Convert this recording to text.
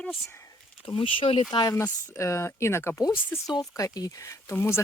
Тому що літає в нас і на капусті совка, і тому.